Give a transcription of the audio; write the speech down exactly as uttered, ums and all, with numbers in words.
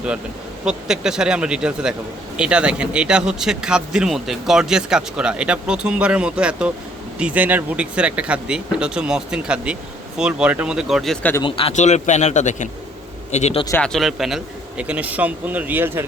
পারবেন। প্রত্যেকটা শাড়ি আমরা ডিটেলসে দেখাবো। এটা দেখেন, এটা হচ্ছে খাদ্যির মধ্যে গর্জিয়াস কাজ করা। এটা প্রথমবারের মতো এত ডিজাইনার বুটিক্সের একটা খাদ্যি। এটা হচ্ছে মসলিন খাদ্যি, ফুল বডিটার মধ্যে গর্জিয়াস কাজ এবং আঁচলের প্যানেলটা দেখেন, এই যেটা হচ্ছে আঁচলের প্যানেল, এখানে সম্পূর্ণ রিয়েল।